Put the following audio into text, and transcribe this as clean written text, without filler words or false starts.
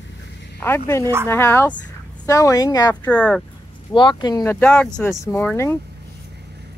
I've been in the house sewing after walking the dogs this morning.